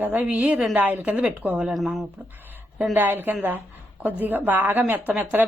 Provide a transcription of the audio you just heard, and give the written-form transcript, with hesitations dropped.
కదా, ఇవి 2 ఆయిల్ కింద పెట్టుకోవాలండి మనం. ఇప్పుడు 2 ఆయిల్ కింద కొద్దిగా బాగా మెత్త మెత్తగా.